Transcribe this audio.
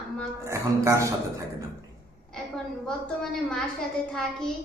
মা এখন কার সাথে থাকেন আপনি? এখন বর্তমানে মার সাথে থাকি।